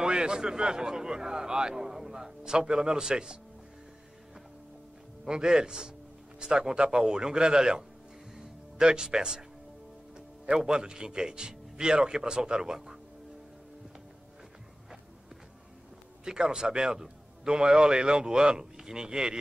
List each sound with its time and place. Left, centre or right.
0.0 s speech: right
5.2 s a man's voice: centre
8.4 s music: centre
10.1 s a man's voice: centre
16.3 s a man's voice: centre